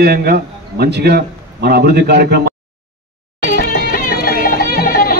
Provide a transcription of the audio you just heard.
మంచిగా మన అభివృద్ధి కార్యక్రమం.